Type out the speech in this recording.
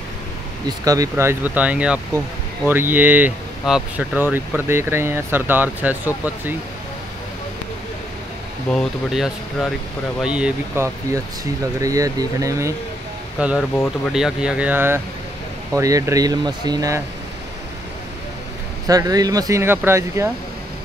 इसका भी प्राइस बताएंगे आपको। और ये आप शटर और रिपर देख रहे हैं सरदार 625, बहुत बढ़िया शटर रिपर है भाई, ये भी काफ़ी अच्छी लग रही है देखने में, कलर बहुत बढ़िया किया गया है। और ये ड्रिल मशीन है। Sir drill machine का प्राइस क्या है?